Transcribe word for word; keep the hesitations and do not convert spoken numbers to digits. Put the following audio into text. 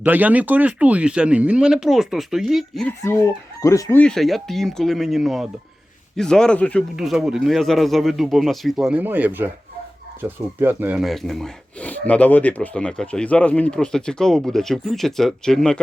Да я не користуюся ним. Він в мене просто стоїть, і все. Користуюся я тим, коли мені треба. І зараз ось я буду заводити. Ну, я зараз заведу, бо в нас світла немає вже. Часов п'ять, мабуть, як немає. Надо води просто накачати. І зараз мені просто цікаво буде, чи включиться, чи накачається.